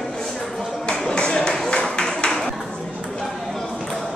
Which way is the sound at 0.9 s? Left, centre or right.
Left.